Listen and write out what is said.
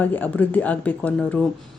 ಅಭಿವೃದ್ಧಿ ಆಗಬೇಕು ಅನ್ನೋರು.